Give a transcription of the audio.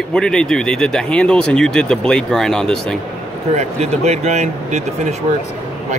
What did they do? They did the handles and you did the blade grind on this thing. Correct. Did the blade grind, did the finish work. My